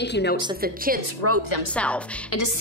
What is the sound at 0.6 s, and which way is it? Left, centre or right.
Speech, right.